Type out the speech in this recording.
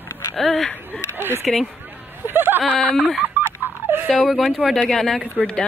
Just kidding. So we're going to our dugout now because we're done.